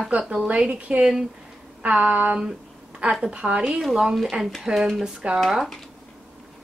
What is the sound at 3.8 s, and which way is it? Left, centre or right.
Speech, centre.